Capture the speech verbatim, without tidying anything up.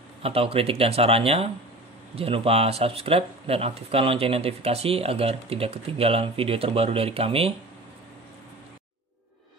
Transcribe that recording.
atau kritik dan sarannya. Jangan lupa subscribe dan aktifkan lonceng notifikasi agar tidak ketinggalan video terbaru dari kami.